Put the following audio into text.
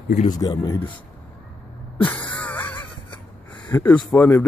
Look at this guy, man. He just... It's funny.